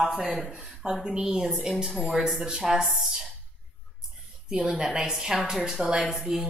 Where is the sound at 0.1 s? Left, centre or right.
Centre.